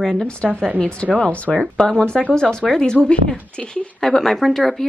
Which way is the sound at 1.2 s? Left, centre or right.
Left.